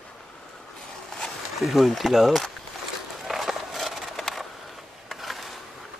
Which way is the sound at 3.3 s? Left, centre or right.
Centre.